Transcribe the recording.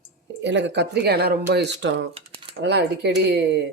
எனக்கு கத்திரிக்காய்னா ரொம்ப இஷ்டம். அதெல்லாம் அடிக்கடி.